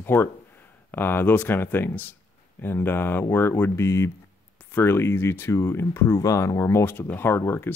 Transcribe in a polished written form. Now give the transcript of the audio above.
Support, those kind of things, and where it would be fairly easy to improve on, where most of the hard work is.